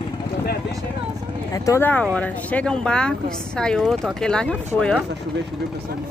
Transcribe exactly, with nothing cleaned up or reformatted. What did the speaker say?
É toda hora. Chega um barco, sai outro. Aquele lá já foi, ó. Chover, chover, pessoal.